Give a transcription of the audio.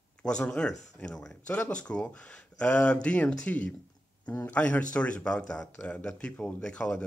Was on Earth in a way. So that was cool. DMT, I heard stories about that, that people, they call it.